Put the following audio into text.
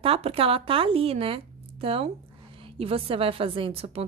Tá? Porque ela tá ali, né? Então, e você vai fazendo seu ponto.